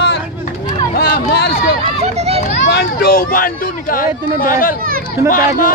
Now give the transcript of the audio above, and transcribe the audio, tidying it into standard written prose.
हाँ मार इसको। 1 2 1 2 निकाल। तुम्हें बैठना।